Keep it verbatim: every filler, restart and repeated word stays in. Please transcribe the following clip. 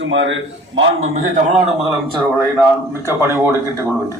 மாண்புமிகு தமிழ்நாடு முதலமைச்சர் அவர்களை நான் மிக்க பணிவோடு கேட்டுக்கொள்கின்றேன்.